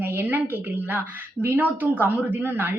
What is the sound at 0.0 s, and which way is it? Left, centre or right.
A woman's voice, right.